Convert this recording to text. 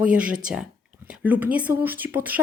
życie lub nie są już Ci potrzebne.